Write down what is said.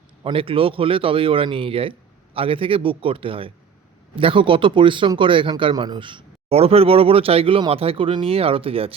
অনেক লোক হলে তবেই ওরা নিয়ে যায়, আগে থেকে বুক করতে হয়। দেখো কত পরিশ্রম করে এখানকার মানুষ। বরফের বড় বড় চাইগুলো মাথায় করে নিয়ে আড়তে যাচ্ছে।